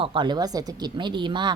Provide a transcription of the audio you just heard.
บอกก่อนเลยว่าเศรษฐกิจไม่ดีมาก